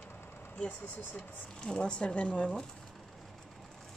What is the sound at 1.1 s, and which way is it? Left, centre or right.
Speech, left.